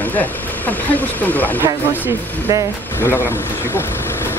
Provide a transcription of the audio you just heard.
한 8, 90 정도로 안 8, 90. 네. 연락을 한번 주시고.